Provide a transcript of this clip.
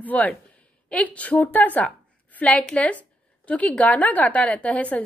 world. एक छोटा सा फ्लैटलेस जो कि गाना गाता रहता है।